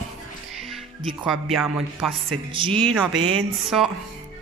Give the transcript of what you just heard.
Di qua abbiamo il passeggino, penso.